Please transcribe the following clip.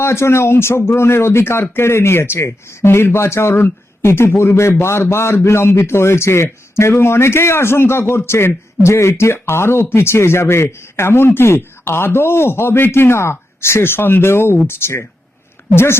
নির্বাচনে অংশগ্রহণের অধিকার কেড়ে নিয়েছে। নির্বাচন ইতিপূর্বে বারবার বিলম্বিত হয়েছে এবং অনেকেই আশঙ্কা করছেন যে এটি আরো পিছিয়ে যাবে, এমনকি আদৌ হবে কিনা সে সন্দেহ উঠছে। যে।